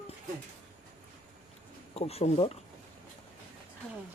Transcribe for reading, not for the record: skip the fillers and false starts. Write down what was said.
খুব সুন্দর।